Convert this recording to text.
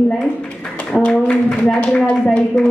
राजालाल दाईको।